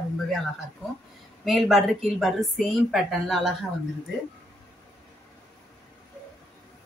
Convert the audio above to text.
ரொம்பவே அழகாக இருக்கும். மேல் பார்டர் கீழ் பார்டர் சேம் பேட்டர்னில் அழகாக வந்துடுது.